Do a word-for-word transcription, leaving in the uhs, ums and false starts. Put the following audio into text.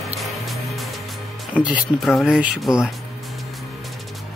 Здесь направляющая была.